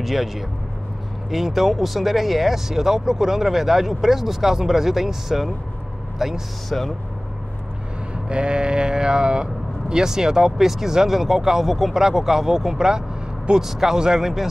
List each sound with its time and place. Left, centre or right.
0.0 s speech: centre
6.7 s speech: centre
8.3 s speech: right
14.2 s speech: centre